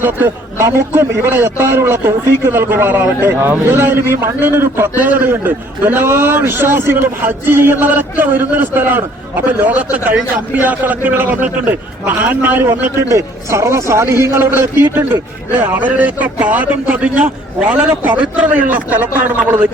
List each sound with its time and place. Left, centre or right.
0.0 s a man's voice: right
13.1 s a man's voice: right